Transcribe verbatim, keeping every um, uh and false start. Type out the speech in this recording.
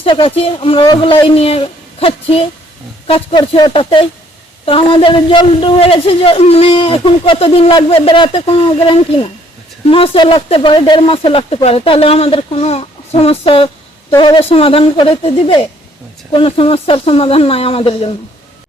কৃষক আছি আমরা, ওগুলাই নিয়ে খাচ্ছি, কাজ করছি ওটাতে। তো আমাদের জল ডুবে গেছে, জল- মানে এখন কতদিন লাগবে বেড়াতে কোনো গ্যারান্টি না, মাসও লাগতে পারে, দেড় মাসও লাগতে পারে। তাহলে আমাদের কোনো সমস্যা তো হবে সমাধান করে তো দিবে, কোনো সমস্যার সমাধান নাই আমাদের জন্য।